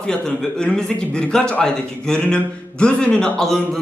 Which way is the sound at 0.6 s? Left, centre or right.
Centre.